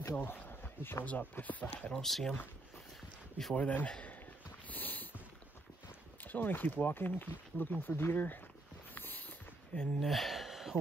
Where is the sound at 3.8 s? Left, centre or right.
Centre.